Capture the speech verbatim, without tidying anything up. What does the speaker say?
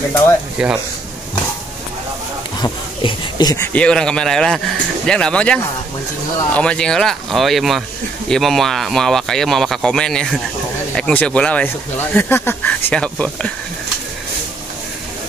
Siap. Iya, urang kamera lah. Jang damang, Jang. Mancing heula. Oh, mancing heula. Oh, iya mah. Iya mah mau mau awak ieu mau awak komen ya. Ek nguseup heula we. Siap.